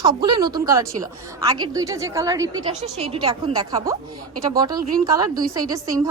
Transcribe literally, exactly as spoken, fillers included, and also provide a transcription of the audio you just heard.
সবগুলোই নতুন কালার ছিল। আগের দুইটা যে কালার রিপিট আসে, সেই দুইটা এখন দেখাবো। এটা bottle green colour, দুই সাইডে সেম।